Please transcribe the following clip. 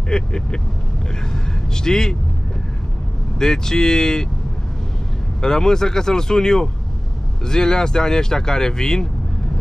Știi? Deci rămân să că să-l sun eu zilele astea, anii ăștia care vin.